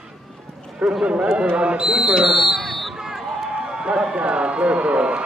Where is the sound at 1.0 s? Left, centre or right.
Right.